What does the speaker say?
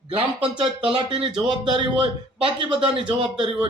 ગ્રામ પંચાયત તલાટીની જવાબદારી હોય, બાકી બધાની જવાબદારી હોય.